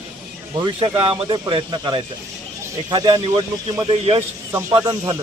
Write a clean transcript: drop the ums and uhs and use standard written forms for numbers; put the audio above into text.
भविष्यकाळामध्ये प्रयत्न करायचा आहे. एखाद्या निवडणुकीमध्ये यश संपादन झालं.